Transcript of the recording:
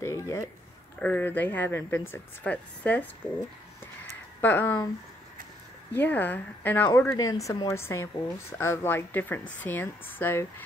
there yet, or they haven't been successful. But yeah, and I ordered in some more samples of like different scents, so